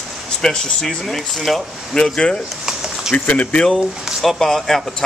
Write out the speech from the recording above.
Special seasoning, mixing up real good. We finna build up our appetite.